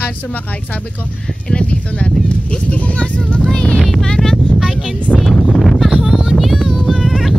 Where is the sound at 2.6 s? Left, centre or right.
Left.